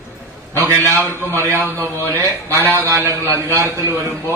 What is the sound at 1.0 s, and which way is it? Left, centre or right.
Speech, left.